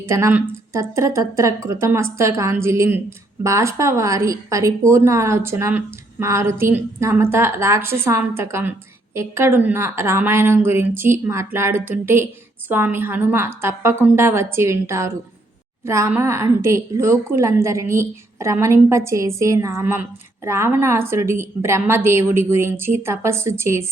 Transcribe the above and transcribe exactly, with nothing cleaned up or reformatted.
కీర్తనం తత్ర తత్ర కృతమస్తకాంజలిం బాష్పవారి పరిపూర్ణలోచనం మారుతిం నమత రాక్షసాంతకం. ఎక్కడున్నా రామాయణం గురించి మాట్లాడుతుంటే స్వామి హనుమ తప్పకుండా వచ్చి వింటారు. రామ అంటే లోకులందరినీ రమణింపచేసే నామం. రావణాసురుడు బ్రహ్మదేవుడి గురించి తపస్సు చేసి.